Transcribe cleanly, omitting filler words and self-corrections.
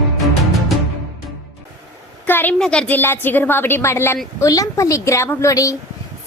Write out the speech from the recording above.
కరీంనగర్ జిల్లా చిగురుమామిడి మండలం ఉల్లంపల్లి గ్రామంలోని